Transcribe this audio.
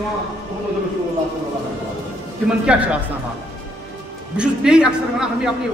محمد رسول اللہ صلی اللہ علیہ وسلم۔ تِمن کیٛاہ چھِ آسان حالت؟ بہٕ چھُس بیٚیہِ اکثر وَنان، ہمیں اپنی۔